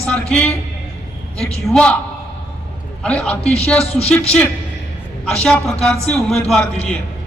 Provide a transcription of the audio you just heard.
सारखी एक युवा आणि अतिशय सुशिक्षित अशा प्रकारचे उमेदवार दिली आहे.